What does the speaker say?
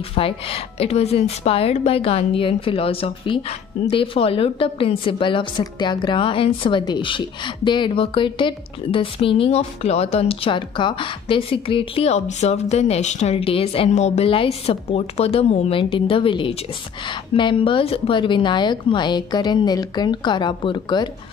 It was inspired by Gandhian philosophy. They followed the principle of Satyagraha and Swadeshi. They advocated the spinning of cloth on charkha. They secretly observed the national days and mobilized support for the movement in the villages. Members were Vinayak Mayekar and Nilkanth Karapurkar.